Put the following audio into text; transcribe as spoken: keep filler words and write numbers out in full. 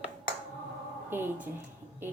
এই যে।